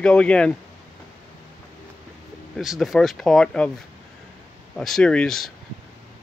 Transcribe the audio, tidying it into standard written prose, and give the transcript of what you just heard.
Go again. This is the first part of a series.